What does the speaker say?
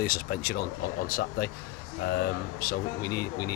Suspension on Saturday, so we need.